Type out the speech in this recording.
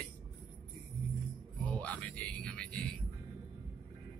Oh, amazing, amazing.